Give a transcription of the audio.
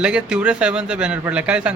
लगेच तिवरे साहेबांचा बॅनर पडला, काय सांग?